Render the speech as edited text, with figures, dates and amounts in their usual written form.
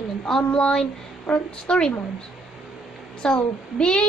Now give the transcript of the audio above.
in online or story modes. So, being